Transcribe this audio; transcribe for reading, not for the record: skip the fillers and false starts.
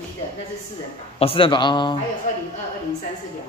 的，那是四人房。哦，四人房啊。还有202、203是两。